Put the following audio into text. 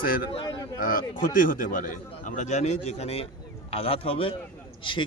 এর ক্ষতি হতে পারে। আমরা জানি যেখানে আঘাত হবে।